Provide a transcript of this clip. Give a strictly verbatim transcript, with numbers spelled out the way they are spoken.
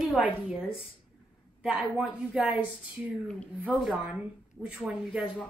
Video ideas that I want you guys to vote on, which one you guys want.